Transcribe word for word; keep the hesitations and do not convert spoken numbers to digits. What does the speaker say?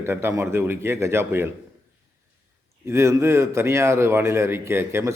Delta மாவட்டத்தை உலுக்கிய கஜா புயல். இது வந்து தனியார் வானிலை அறிக்கை. கெம.